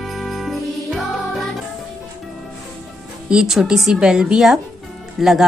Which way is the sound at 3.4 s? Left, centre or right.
Centre.